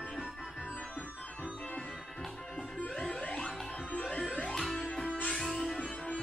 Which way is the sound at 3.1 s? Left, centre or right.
Left.